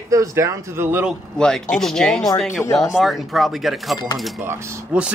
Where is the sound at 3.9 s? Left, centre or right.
Left.